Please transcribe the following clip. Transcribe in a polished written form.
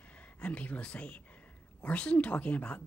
And people will say, Orson talking about